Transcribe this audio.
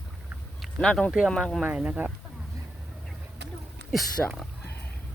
นักท่องเที่ยวมากมายนะครับ อิสระ